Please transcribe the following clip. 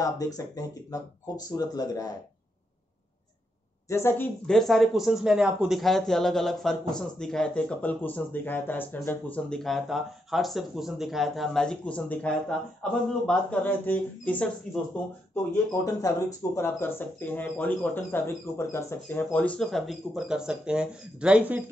आप देख सकते हैं कितना खूबसूरत लग रहा है। जैसा कि ढेर सारे कुशन्स मैंने आपको दिखाए थे, अलग अलग फर कुशन्स दिखाए थे, कपल कुशन्स दिखाया था, स्टैंडर्ड कुशन दिखाया था, heart shape cushion दिखाया था, मैजिक कुशन दिखाया था। अब हम लोग बात कर रहे थे टी शर्ट्स की दोस्तों, तो ये कॉटन फैब्रिक्स के ऊपर आप कर सकते हैं, poly cotton fabric के ऊपर कर सकते हैं, पॉलिस्टर फैब्रिक के ऊपर कर सकते हैं, ड्राई फिट।